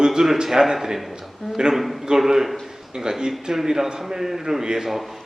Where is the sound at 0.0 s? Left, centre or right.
Centre.